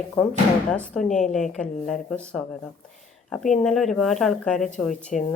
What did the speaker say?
ഷൗദാസ് ദുനിയയിലേക്ക് എല്ലാവർക്കും സ്വാഗതം. അപ്പോൾ ഇന്നലെ ഒരുപാട് ആൾക്കാർ ചോദിച്ചിരുന്നു.